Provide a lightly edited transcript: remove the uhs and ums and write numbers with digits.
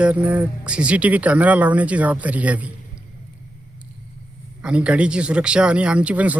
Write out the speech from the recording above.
CCTV camera लावण्याची जबाबदारी घ्यावी आणि गाडीची सुरक्षा आणि आमची पण.